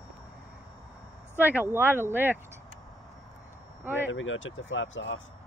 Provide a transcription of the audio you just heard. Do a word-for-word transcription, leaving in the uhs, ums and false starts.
It's like a lot of lift. Yeah, there we go. Took the flaps off.